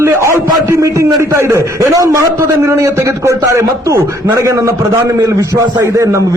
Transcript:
All party meeting ನಡೀತಾ ಇದೆ. ಏನೋ ಒಂದು ಮಹತ್ವದ ನಿರ್ಣಯ ತೆಗೆದುಕೊಳ್ತಾರೆ ಮತ್ತು ನನಗೆ ನನ್ನ ಪ್ರಧಾನಿ ಮೇಲೆ ವಿಶ್ವಾಸ ಇದೆ. ನಮ್ಮ.